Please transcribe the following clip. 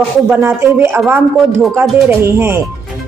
बनाते हुए अवाम को धोखा दे रहे हैं।